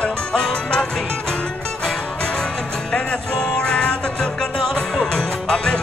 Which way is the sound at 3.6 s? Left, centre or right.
Centre.